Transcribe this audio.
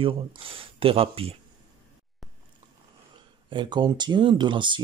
Thérapie. Elle contient de l'acide.